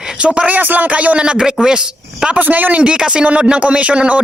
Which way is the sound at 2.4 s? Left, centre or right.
Right.